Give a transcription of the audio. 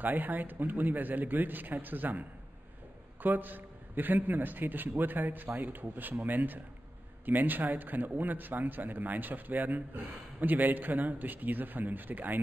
Freiheit und universelle Gültigkeit zusammen. Kurz, wir finden im ästhetischen Urteil zwei utopische Momente. Die Menschheit könne ohne Zwang zu einer Gemeinschaft werden und die Welt könne durch diese vernünftig